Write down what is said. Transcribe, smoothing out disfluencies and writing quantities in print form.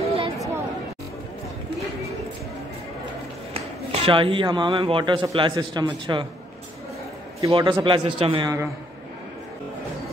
शाही हमाम है, water supply system. अच्छा, ये water supply system है यहाँ का।